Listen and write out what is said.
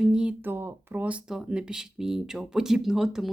Ні, то просто не пишіть мені нічого подібного, тому.